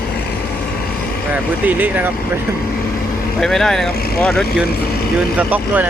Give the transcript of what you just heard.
แต่พื้นที่เละนะครับ ไปไม่ได้นะครับ เพราะว่ารถยืนสต็อกด้วยนะ